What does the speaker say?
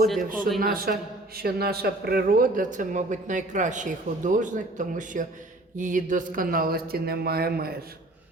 Що наша природа — це, мабуть, найкращий художник, тому що її досконалості немає меж.